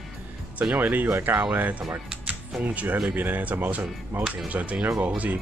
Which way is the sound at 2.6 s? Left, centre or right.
Right.